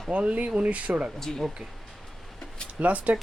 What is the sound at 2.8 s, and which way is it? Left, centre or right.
Speech, right.